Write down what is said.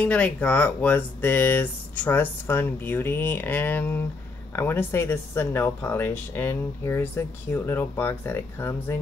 Thing that I got was this Trust Fund Beauty, and I want to say this is a nail polish, and here's a cute little box that it comes in.